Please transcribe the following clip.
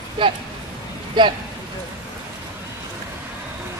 Gel. Gel.